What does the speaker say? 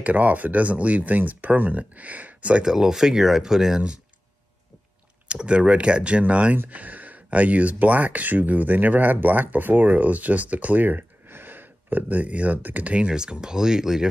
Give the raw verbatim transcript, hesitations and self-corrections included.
It off. It doesn't leave things permanent. It's like that little figure I put in the Redcat Gen nine. I used black shoe goo. They never had black before. It was just the clear. But the, you know, the container is completely different.